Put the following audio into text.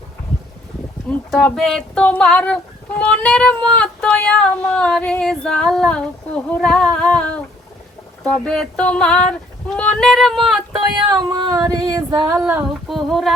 তবে তোমার মনের মতো আমারে জ্বালাও পোহরাও, তবে তোমার মনের মতো আমারে জ্বালাও পোহরাও।